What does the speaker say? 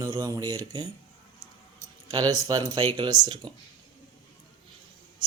100 ரூவா முடிய இருக்குது. கலர்ஸ் பாருங்கள், 5 கலர்ஸ் இருக்கும்.